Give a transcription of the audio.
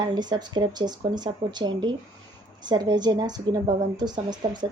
ఛానల్ని సబ్స్క్రైబ్ చేసుకొని సపోర్ట్ చేయండి. సర్వేజన సుఖినో భవంతు. సమస్తం.